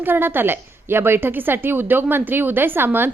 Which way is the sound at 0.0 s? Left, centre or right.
Right.